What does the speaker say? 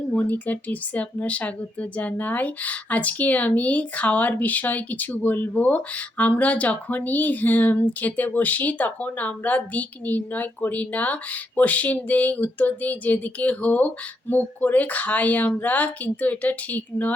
মনিকা টিপসে আপনার স্বাগত জানাই। আজকে আমি খাওয়ার বিষয়ে কিছু বলবো। আমরা যখনই খেতে বসি তখন আমরা দিক নির্ণয় করি না, পশ্চিম দিক উত্তর দিক যেদিকে হোক মুখ করে খাই আমরা, কিন্তু এটা ঠিক নয়।